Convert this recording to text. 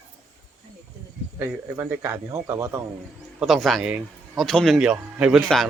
ท่านได้ตื่น ไอ้บรรยากาศนี่เฮาก็บ่ต้องสร้างเอง เฮาชมอย่างเดียว ให้เพิ่นสร้าง